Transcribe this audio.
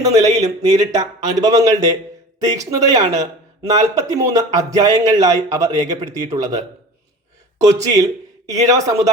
എന്ന നിലയിലും നേരിട്ട അനുഭവങ്ങളുടെ തീക്ഷ്ണതയാണ് 43 അധ്യായങ്ങളിലായി അവർ രേഖപ്പെടുത്തിയിട്ടുള്ളത്. കൊച്ചിയിൽ ഈഴവ സമുദായ.